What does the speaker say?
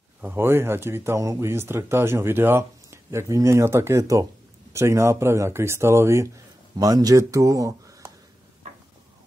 Ahoj, já tě vítám u instruktážního videa, jak vyměnit na takéto přední nápravy na krystalový manžetu.